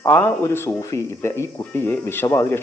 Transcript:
ആ ഒരു സൂഫി ഈ കുട്ടിയെ വിഷബാധ.